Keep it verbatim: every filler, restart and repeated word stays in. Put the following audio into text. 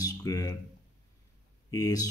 Square A.